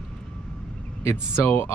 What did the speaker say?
It's so